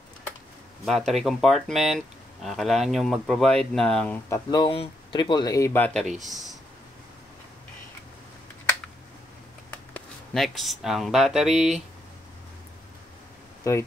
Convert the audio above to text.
Battery compartment. Kailangan nyo mag-provide ng tatlong AAA batteries. Next, ang battery. Ito ay